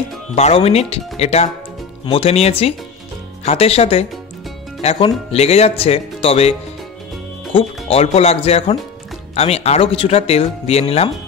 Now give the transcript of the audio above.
12 minute এটা মথে নিয়েছি। হাতের সাথে এখন লেগে যাচ্ছে, তবে খুব অল্প লাগছে এখন। আমি আরও কিছুটা তেল দিয়ে নিলাম।